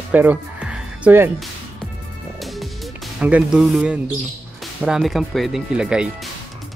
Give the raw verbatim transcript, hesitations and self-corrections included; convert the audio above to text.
Pero, so yan. Hanggang dulo yan dun. No? Marami kang pwedeng ilagay.